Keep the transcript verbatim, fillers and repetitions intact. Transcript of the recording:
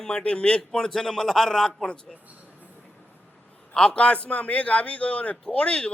માટે મેઘ પણ છે ને મલ્હાર રાગ પણ છે. આકાશમાં મેઘ આવી ગયો અને થોડી જ.